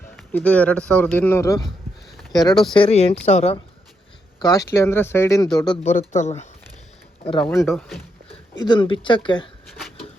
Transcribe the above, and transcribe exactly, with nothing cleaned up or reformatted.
ಇದು ಎರಡು ಸಾವಿರದ ಇನ್ನೂರು, ಎರಡು ಸೇರಿ ಎಂಟು ಸಾವಿರ. ಕಾಸ್ಟ್ಲಿ ಅಂದರೆ ಸೈಡಿನ ದೊಡ್ಡದು ಬರುತ್ತಲ್ಲ ರೌಂಡು, ಇದನ್ನು ಬಿಚ್ಚೋಕ್ಕೆ.